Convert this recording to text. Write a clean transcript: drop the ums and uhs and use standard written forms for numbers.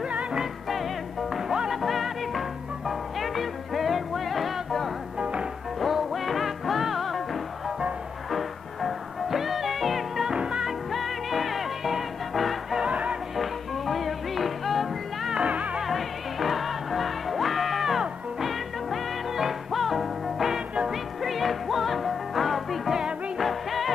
Understand all about it, and you say, well done. Oh, when I come to the end of my journey, weary of life, wow, and the battle is fought, and the victory is won, I'll be carrying the